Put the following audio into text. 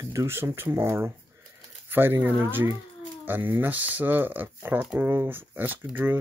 Could do some tomorrow. Fighting Energy. Anessa, a Crocorove, Escadrille,